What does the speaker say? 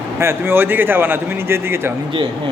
হ্যাঁ, তুমি ওইদিকে চাবা না, তুমি নিজের দিকে চাও, নিজে। হ্যাঁ।